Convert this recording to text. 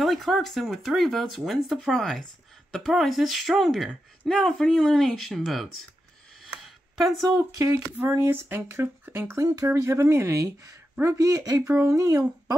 Kelly Clarkson with 3 votes wins the prize. The prize is stronger. Now for the elimination votes. Pencil, Cake, Vernius, and Clean Kirby have immunity. Ruby, April, Neil,